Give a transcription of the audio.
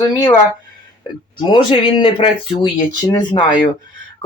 Зрозуміла, може, він не працює, чи не знаю.